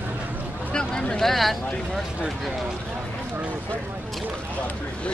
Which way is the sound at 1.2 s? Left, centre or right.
Centre.